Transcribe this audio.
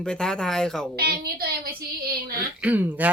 ไปท้าทายเขา แปลงนี้ตัวเองไปชี้เองนะ ใช่